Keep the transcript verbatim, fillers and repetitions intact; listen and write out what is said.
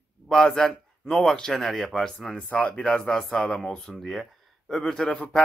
Bazen Novak Caner yaparsın hani sağ, biraz daha sağlam olsun diye. Öbür tarafı.